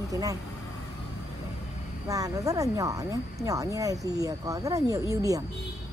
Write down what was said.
Như thế này. Và nó rất là nhỏ nhé. Nhỏ như này thì có rất là nhiều ưu điểm.